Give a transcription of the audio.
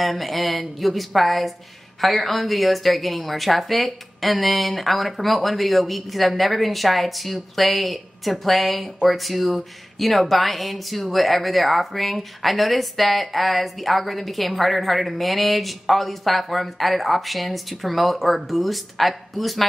And you'll be surprised how your own videos start getting more traffic. And then I want to promote one video a week because I've never been shy to play or to, you know, buy into whatever they're offering. I noticed that as the algorithm became harder and harder to manage, all these platforms added options to promote or boost. I boost my